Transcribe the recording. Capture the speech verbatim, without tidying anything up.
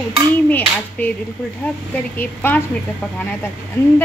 धीमे आंच पे बिल्कुल ढक करके पाँच मिनट तक पकाना है ताकि अंदर।